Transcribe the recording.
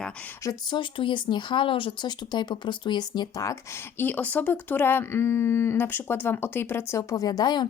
Że coś tu jest nie halo, że coś tutaj po prostu jest nie tak. I osoby, które na przykład Wam o tej pracy opowiadają,